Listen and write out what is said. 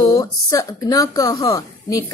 स न क ह.